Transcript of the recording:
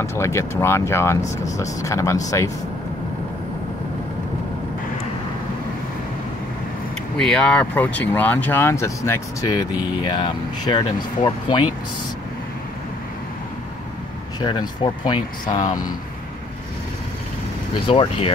Until I get to Ron Jon's, because this is kind of unsafe. We are approaching Ron Jon's. It's next to the Sheraton's Four Points. Sheraton's 4 Points resort here.